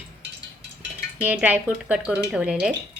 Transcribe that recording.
हे dry fruit cut करून ठेवलेले आहेत.